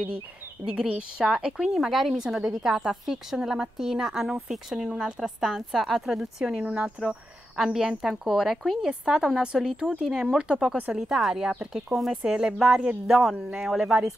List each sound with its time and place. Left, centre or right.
0.7 s speech: right
1.9 s speech: centre
2.4 s speech: centre
6.4 s speech: right
7.5 s speech: centre